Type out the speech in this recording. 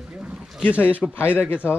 के छ यसको फाइदा के छ?